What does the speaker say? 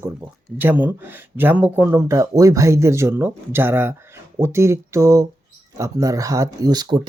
করব। যেমন জাম্বো কন্ডোমটা ওই ভাইদের জন্য যারা অতিরিক্ত আপনার হাত ইউজ করতে।